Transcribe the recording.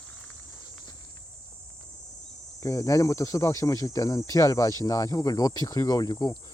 내년부터 수박 심으실 때는 비알밭이나 흙을 높이 긁어 올리고.